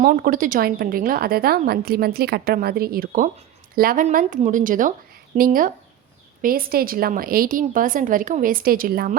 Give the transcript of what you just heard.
Amount கொடுத்து join பண்ணுறீங்களோ அதை தான் மந்த்லி மந்த்லி கட்டுற மாதிரி இருக்கும். 11 மந்த் முடிஞ்சதும் நீங்கள் வேஸ்டேஜ் இல்லாமல் 18% வரைக்கும் வேஸ்டேஜ் இல்லாமல்.